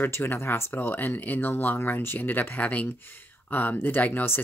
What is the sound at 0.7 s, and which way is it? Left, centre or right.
Speech, left.